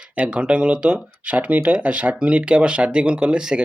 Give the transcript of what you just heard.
এক ঘন্টায় মূলত 60 মিনিট হয়, আর 60 মিনিটকে আবার 60 দিয়ে গুণ করলে সেকেন্ড।